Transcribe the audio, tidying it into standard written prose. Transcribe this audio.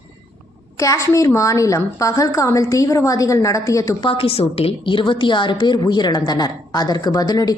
காஷ்மீர் மாநிலம் பகல்காமில் தீவிரவாதிகள் நடத்திய துப்பாக்கி சூட்டில் 26 பேர் உயிரிழந்தனர். அதற்கு பதிலடி.